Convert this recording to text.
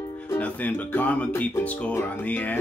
Nothing but karma keeping score on the